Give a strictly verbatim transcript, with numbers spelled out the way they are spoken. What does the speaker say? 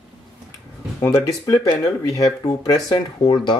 On the display panel, we have to press and hold the